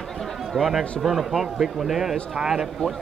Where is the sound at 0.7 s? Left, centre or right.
Centre.